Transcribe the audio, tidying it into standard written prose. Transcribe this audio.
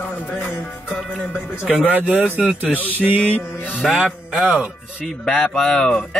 Congratulations to She Bap L. She Bap L.